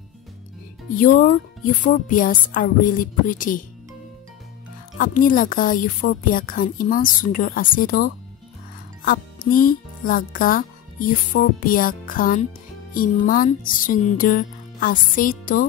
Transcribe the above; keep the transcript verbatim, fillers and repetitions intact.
Your euphorbias are really pretty. Apni laga euphorbia khan iman sundur ase to. Apni laga euphorbia khan iman sundur ase to.